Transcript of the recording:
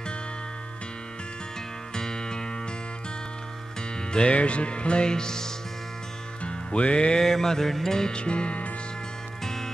There's a place where Mother Nature's.